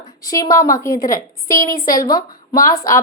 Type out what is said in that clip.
Sheema Mahendran, Seeni Selvam, mass.